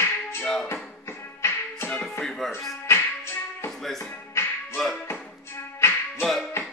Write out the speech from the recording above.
Yo, it's another free verse. Just listen. Look. Look.